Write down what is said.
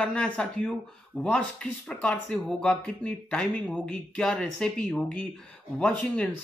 करना है साथियों, वॉश किस प्रकार से होगा, कितनी टाइमिंग होगी, क्या रेसिपी होगी, वॉशिंग।